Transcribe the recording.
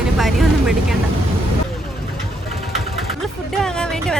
പനിയൊന്നും പിടിക്കണ്ട. നമ്മൾ ഫുഡ് വാങ്ങാൻ വേണ്ടി.